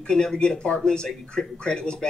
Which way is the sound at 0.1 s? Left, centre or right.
Centre.